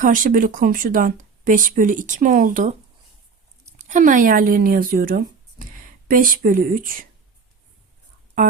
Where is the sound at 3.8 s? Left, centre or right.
Right.